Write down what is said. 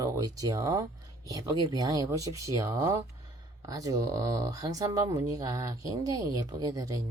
오고 있지요. 예쁘게 배양해 보십시오. 아주 황산반 무늬가 굉장히 예쁘게 들어있는.